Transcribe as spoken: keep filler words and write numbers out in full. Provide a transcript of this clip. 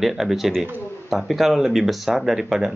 A B C D. Tapi kalau lebih besar daripada